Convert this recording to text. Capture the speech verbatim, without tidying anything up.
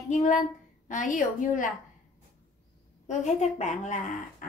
Nhiên lên. À, ví dụ như là tôi thấy các bạn là.